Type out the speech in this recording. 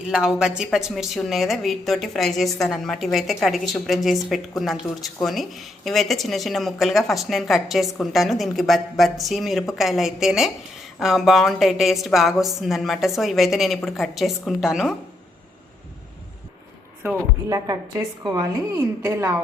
లావు బజ్జీ పచ్చిమిర్చి ఉన్నాయి కదా, వీటితోటి ఫ్రై చేస్తాను అనమాట. ఇవైతే కడిగి శుభ్రం చేసి పెట్టుకున్నాను తుడుచుకొని. ఇవైతే చిన్న చిన్న ముక్కలుగా ఫస్ట్ నేను కట్ చేసుకుంటాను. దీనికి బజ్జీ మిరపకాయలు అయితేనే బాగుంటాయి, టేస్ట్ బాగా వస్తుంది అనమాట. సో ఇవైతే నేను ఇప్పుడు కట్ చేసుకుంటాను. సో ఇలా కట్ చేసుకోవాలి, ఇంతే లావు.